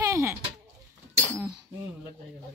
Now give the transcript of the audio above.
ᱦᱮᱸ, ᱦᱮᱸ। लग जाएगा।